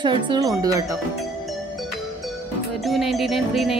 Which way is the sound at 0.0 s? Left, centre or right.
Centre.